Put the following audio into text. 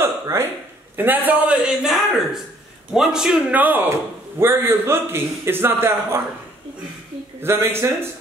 Look, right? And that's all that it matters. Once you know where you're looking, it's not that hard. Does that make sense?